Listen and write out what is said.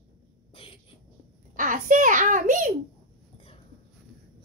I said I'm you.